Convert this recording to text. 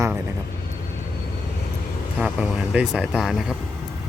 ากเลยนะครับ ถ้าประมาณด้วยสายตานะครับ